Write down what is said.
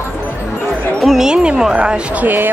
O mínimo, acho que é.